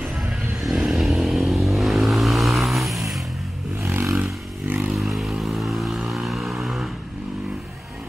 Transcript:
(no speech)